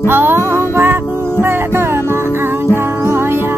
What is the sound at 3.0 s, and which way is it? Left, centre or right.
Music, right.